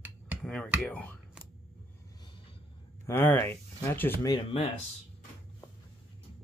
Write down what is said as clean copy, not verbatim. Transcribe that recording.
There we go. All right, that just made a mess.